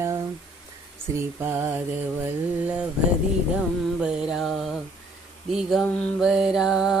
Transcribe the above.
Shripadvallabh Digambara Digambara.